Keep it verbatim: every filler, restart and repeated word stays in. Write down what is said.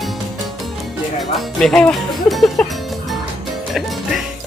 มีใครวะ มีใครวะ